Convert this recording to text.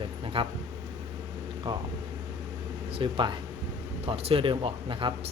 นะครับ ก็ ซื้อไป ถอดเสื้อเดิมออกนะครับ